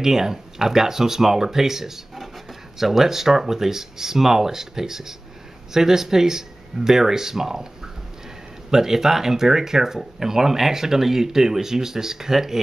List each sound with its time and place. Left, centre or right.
0.0 s speech: centre
8.6 s speech: centre